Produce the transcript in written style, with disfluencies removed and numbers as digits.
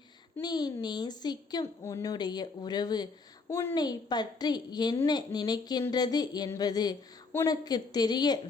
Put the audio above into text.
நீ நேசிக்கும் உன்னுடைய உறவு உன்னை பற்றி என்ன நினைக்கின்றது என்பது உனக்கு தெரிய.